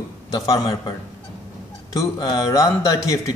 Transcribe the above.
the firmware part. To run the TFT